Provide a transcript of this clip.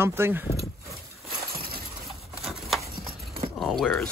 Something. Oh, where is